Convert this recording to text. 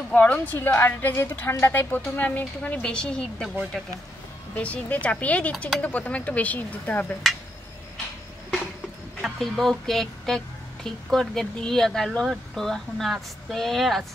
গরম ছিল আর এটা যেহেতু ঠান্ডা, তাই প্রথমে আমি একটুখানি বেশি হিট দেবো। এটাকে বেশি দিয়ে চাপিয়েই দিচ্ছি, কিন্তু প্রথমে একটু বেশি হিট দিতে হবে। বউ কেক টেক ঠিক করে দিয়ে গেল, তো এখন আস্তে।